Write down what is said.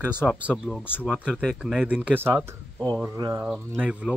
कैसे हो आप सब लोग? शुरुआत करते हैं एक नए दिन के साथ और नए व्लॉग।